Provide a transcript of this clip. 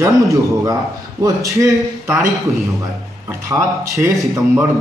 जन्म जो होगा वो 6 तारीख को ही होगा, अर्थात 6 सितंबर।